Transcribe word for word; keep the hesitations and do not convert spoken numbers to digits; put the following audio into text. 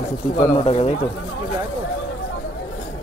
দুশো তিপ্পান্ন টাকা, তাই তো?